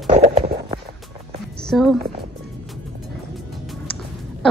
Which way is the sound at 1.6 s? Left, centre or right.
Centre.